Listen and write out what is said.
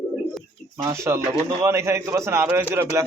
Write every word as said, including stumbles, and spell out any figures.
মাশাআল্লাহ বন্ধুগণ, এখানে দেখতে পাচ্ছেন আরো এক জোড়া ব্ল্যাক।